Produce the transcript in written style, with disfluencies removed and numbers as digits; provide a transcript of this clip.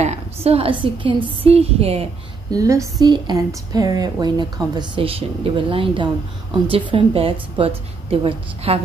So as you can see here, Lucy and Pere were in a conversation. They were lying down on different beds, but they were having